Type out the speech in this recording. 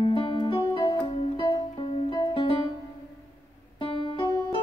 (no speech)